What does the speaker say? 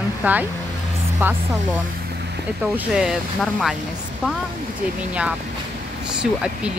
Тай спа-салон. Это уже нормальный спа, где меня всю опилили.